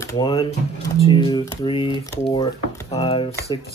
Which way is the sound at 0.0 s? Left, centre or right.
Centre.